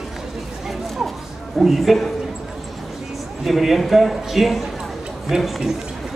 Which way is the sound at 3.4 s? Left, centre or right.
Centre.